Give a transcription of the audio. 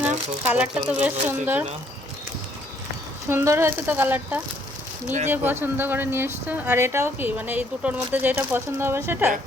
কালারটা তো বেশ সুন্দর, সুন্দর হয়েছে তো কালারটা, নিজে পছন্দ করে নিয়ে এসছো। আর এটাও কি মানে এই দুটোর মধ্যে যেটা পছন্দ হবে সেটা?